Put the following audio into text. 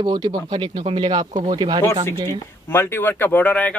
बहुत ही बम्पर देखने को मिलेगा आपको, बहुत ही भारी काम किया 460 है। मल्टी वर्क का बॉर्डर आएगा।